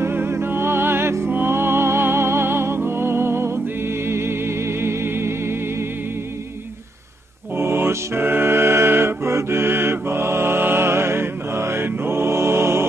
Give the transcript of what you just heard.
I follow thee. O Shepherd divine, I know.